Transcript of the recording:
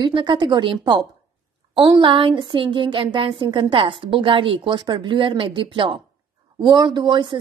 Në kategorinë pop. Online Singing and Dancing Contest, Bullgari, ku është shpërblyer me diplomë. World Voices.